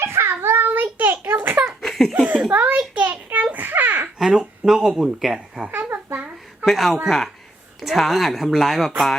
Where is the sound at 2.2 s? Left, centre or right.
Right.